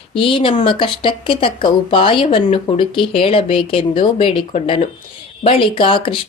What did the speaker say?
ಈ ನಮ್ಮ ಕಷ್ಟಕ್ಕೆ ತಕ್ಕ ಉಪಾಯವನ್ನು ಹುಡುಕಿ ಹೇಳಬೇಕೆಂದು ಬೇಡಿಕೊಂಡನು. ಬಳಿಕ ಕೃಷ್ಣ.